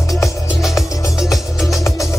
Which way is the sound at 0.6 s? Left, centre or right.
Centre.